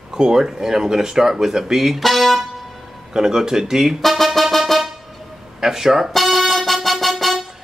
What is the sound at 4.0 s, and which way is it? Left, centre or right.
Music, centre.